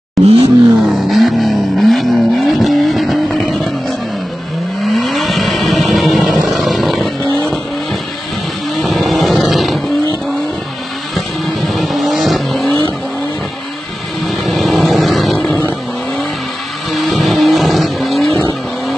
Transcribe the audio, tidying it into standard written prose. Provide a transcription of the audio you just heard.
(no speech)